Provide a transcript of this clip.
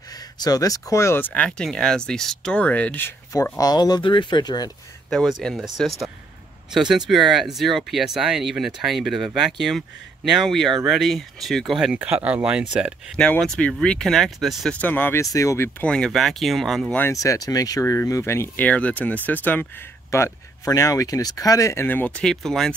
So this coil is acting as the storage for all of the refrigerant that was in the system. So since we are at 0 PSI and even a tiny bit of a vacuum, now we are ready to go ahead and cut our line set. Now once we reconnect the system, obviously we'll be pulling a vacuum on the line set to make sure we remove any air that's in the system. But for now we can just cut it and then we'll tape the line